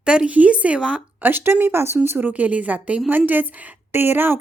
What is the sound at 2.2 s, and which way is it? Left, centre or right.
A woman's voice, right.